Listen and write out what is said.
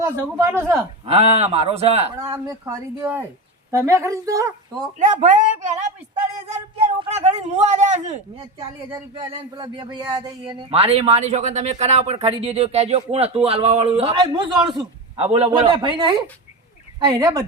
જગુબાનો છે. હા, મારો છે. પણ આ મેં ખરીદ્યો હોય. તમે ખરીદો? તો. લે ભાઈ, પેલા 45,000 રૂપિયા રોકડા કરીને હું આલ્યા છે. મેં 40,000 રૂપિયા આલ્યા ને પેલા બે ભાઈ આયા હતા એને. મારી માની છો કે તમે કના ઉપર ખરીદી હતી? કહેજો, કોણ હતું હાલવા વાળું? ભાઈ, હું જાણું છું. હા, બોલો બોલો. બે ભાઈ નહીં, આ એને.